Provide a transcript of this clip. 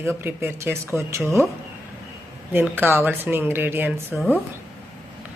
Prepare చేసుకోవచ్చు. దీనికి కావాల్సిన ఇంగ్రీడియంట్స్.